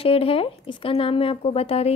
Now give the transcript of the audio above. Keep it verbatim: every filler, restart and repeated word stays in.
Shade है, इसका नाम मैं आपको बता रही।